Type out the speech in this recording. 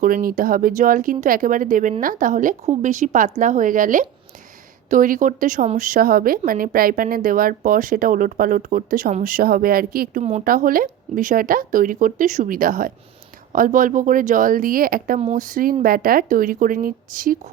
করে নিতে হবে। জল কিন্তু একেবারে দেবেন না, তাহলে খুব বেশি পাতলা হয়ে গেলে তৈরি করতে সমস্যা হবে, মানে ফ্রাই প্যানে দেওয়ার পর সেটা ওলট পালট করতে সমস্যা হবে আর কি। একটু মোটা হলে বিষয়টা তৈরি করতে সুবিধা হয়। অল্প অল্প করে জল দিয়ে একটা মসৃণ ব্যাটার তৈরি করে নিচ্ছি।